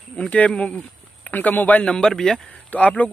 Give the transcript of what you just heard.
उनका mobile number भी है, तो आप लोग।